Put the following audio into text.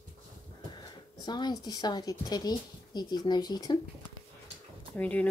Zion's decided Teddy needs his nose eaten. We're doing a